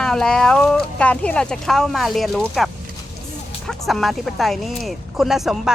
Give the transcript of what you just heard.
แล้วการที่เราจะเข้ามาเรียนรู้กับ พรรคสัมมาธิปไตยนี่คุณสมบัติ